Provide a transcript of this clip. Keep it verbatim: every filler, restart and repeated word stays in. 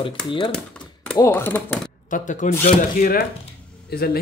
كثير. اوه، اخذ نقطة. قد تكون الجولة الأخيرة إذا.